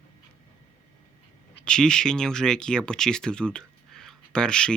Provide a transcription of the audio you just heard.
Чищені вже, які я почистив тут перший.